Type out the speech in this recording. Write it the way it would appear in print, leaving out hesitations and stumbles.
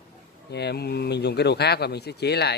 Mình dùng cái đồ khác và mình sẽ chế lại.